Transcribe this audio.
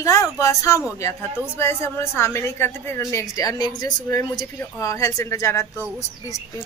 ना शाम हो गया था, तो उस वजह से हम लोग शाम में नहीं करते, फिर नेक्स्ट डे, और नेक्स्ट डे सुबह में मुझे फिर हेल्थ सेंटर जाना, तो उस बीच में।